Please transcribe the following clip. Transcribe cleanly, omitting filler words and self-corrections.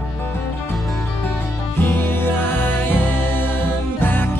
Here I am back.